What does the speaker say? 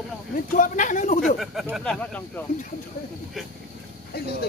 មានជាប់ណាស់នៅនោះទៅ ជាប់ណាស់មកចង់ជាប់។